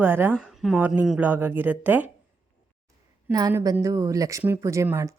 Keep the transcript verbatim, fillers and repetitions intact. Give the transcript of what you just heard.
ವಾರ morning vlog ಆಗಿರುತ್ತೆ. ನಾನು ಬಂದು ಲಕ್ಷ್ಮೀ ಪೂಜೆ ಮಾಡ್ತಾ.